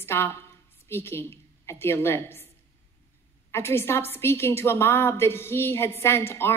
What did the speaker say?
Stop speaking at the Ellipse. After he stopped speaking to a mob that he had sent armed.